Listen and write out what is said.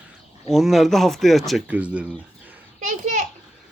Onlar da haftaya açacak gözlerini. Peki.